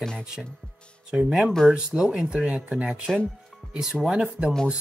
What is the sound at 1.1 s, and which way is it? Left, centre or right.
A man's voice, centre.